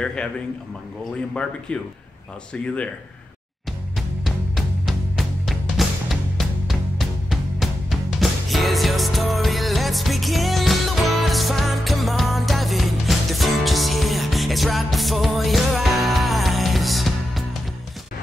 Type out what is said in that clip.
They're having a Mongolian barbecue. I'll see you there. Here's your story, let's begin. The water's fine, come on, dive in. The future's here, it's right before your eyes.